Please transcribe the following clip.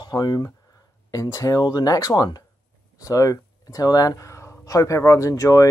Home until the next one. So until then, hope everyone's enjoyed.